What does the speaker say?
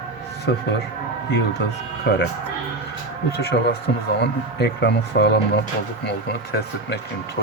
0 yıldız kare. Bu tuşa bastığımız zaman ekranın sağlam mı bozuk mu olduğunu test etmek için.